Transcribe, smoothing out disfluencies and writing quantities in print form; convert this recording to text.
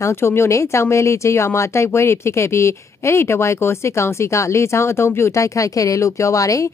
နောင်ချိုမြို့နယ်ကြောင်မဲလေးကျေးရွာမှာတိုက်ပွဲတွေဖြစ်ခဲ့ပြီး အဲ့ဒီတဝိုက်ကိုစစ်ကောင်စီကလေကြောင်းအုံပြုတိုက်ခိုက်ခဲ့တယ်လို့ပြောပါတယ်။